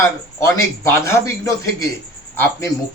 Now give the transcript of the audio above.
অনেক বাধা বিঘ্ন থেকে আপনি মুক্তি।